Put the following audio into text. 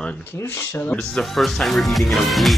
Can you shut up? This is the first time we're eating in a week.